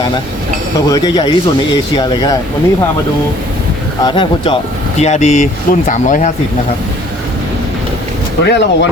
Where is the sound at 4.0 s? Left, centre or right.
Centre.